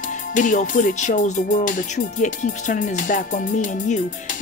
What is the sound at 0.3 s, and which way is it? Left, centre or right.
Music, left.